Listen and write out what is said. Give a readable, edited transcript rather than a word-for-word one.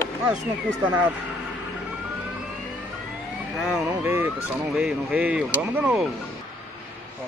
Mas não custa nada. Não, não veio, pessoal, não veio, não veio. Vamos de novo. Ó,